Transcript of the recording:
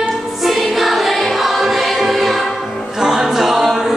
Sing alleluia.